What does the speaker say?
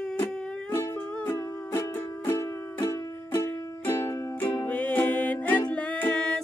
Apart. When at last.